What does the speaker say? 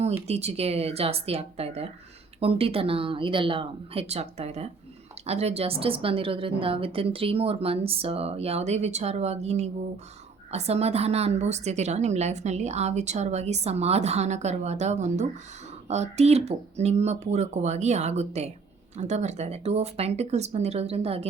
ಇತ್ತೀಚೆಗೆ ಜಾಸ್ತಿ ಆಗ್ತಾ ಇದೆ. ಒಂಟಿತನ ಇದೆಲ್ಲ ಹೆಚ್ಚಾಗ್ತಾ ಇದೆ. ಆದರೆ ಜಸ್ಟಿಸ್ ಬಂದಿರೋದ್ರಿಂದ within 3 more months ಯಾವುದೇ ವಿಚಾರವಾಗಿ ನೀವು ಅಸಮಾಧಾನ ಅನುಭವಿಸ್ತಿದ್ದೀರಾ ನಿಮ್ಮ ಲೈಫ್ನಲ್ಲಿ, ಆ ವಿಚಾರವಾಗಿ ಸಮಾಧಾನಕರವಾದ ಒಂದು ತೀರ್ಪು ನಿಮ್ಮ ಪೂರಕವಾಗಿ ಆಗುತ್ತೆ ಅಂತ ಬರ್ತಾ ಇದೆ. Two of pentacles ಬಂದಿರೋದ್ರಿಂದ.